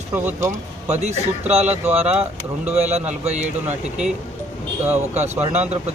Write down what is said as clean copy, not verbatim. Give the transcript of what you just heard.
ప్రభుత్వం 10 సూత్రాల ద్వారా 2047 నాటికి ఒక స్వర్ణాంధ్రప్రదేశ్.